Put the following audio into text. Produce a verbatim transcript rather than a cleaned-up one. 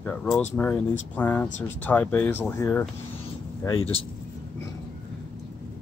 Got rosemary in these plants. There's Thai basil here. Yeah, you just